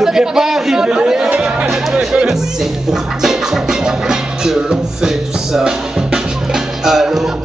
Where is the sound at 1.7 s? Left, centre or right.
Centre.